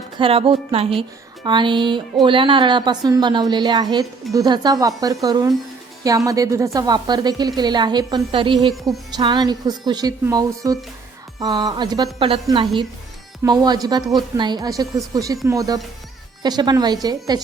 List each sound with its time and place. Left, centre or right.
0.2 s a woman's voice: centre